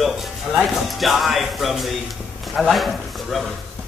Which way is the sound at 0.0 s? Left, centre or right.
Centre.